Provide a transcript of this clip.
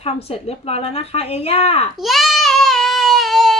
ทำเสร็จเรียบร้อยแล้วนะคะ เอย่า เย้